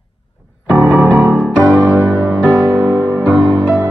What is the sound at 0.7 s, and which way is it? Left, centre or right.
Music, centre.